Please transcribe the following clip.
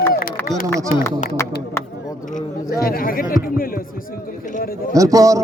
ধন্যবাদ সবাই। এরপর।